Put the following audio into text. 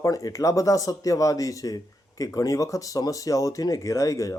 પણ એટલા બધા સત્યવાદી છે કે ઘણી વખત સમસ્યાઓથી ને ઘેરાઈ ગયા.